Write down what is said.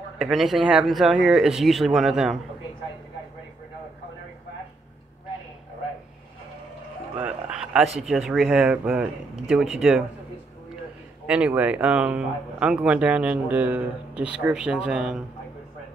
If anything happens out here, it's usually one of them. Okay, Titans, you guys ready for another culinary clash? Ready. All right. But I suggest rehab, but do what you do. Anyway, I'm going down in the descriptions and